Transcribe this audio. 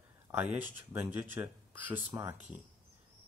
A jeść będziecie przysmaki.